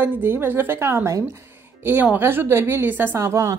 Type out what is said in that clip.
Bonne idée, mais je le fais quand même. Et on rajoute de l'huile et ça s'en va en